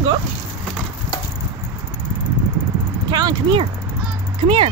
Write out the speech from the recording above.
Go. Callan, come here. Come here.